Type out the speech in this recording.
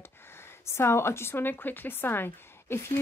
So I just want to quickly say, if you